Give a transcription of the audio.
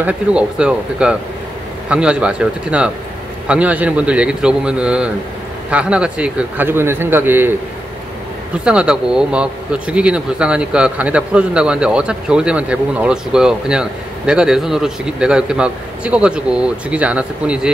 할 필요가 없어요. 그러니까 방류하지 마세요. 특히나 방류하시는 분들 얘기 들어보면은 다 하나같이 그 가지고 있는 생각이 불쌍하다고 막 죽이기는 불쌍하니까 강에다 풀어준다고 하는데 어차피 겨울 되면 대부분 얼어 죽어요. 그냥 내가 내 손으로 내가 이렇게 막 찍어가지고 죽이지 않았을 뿐이지.